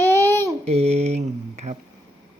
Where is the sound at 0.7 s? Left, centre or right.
Right.